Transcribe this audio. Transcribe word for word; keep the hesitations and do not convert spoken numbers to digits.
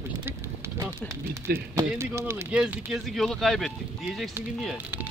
Yapmıştık. Bitti. İndik ondan sonra gezdik gezdik yolu kaybettik. Diyeceksin ki niye?